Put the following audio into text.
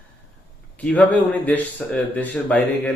কিভাবে উনি দেশের বাইরে গেলেন?